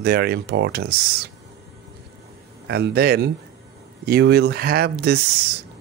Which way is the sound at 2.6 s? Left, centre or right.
Right.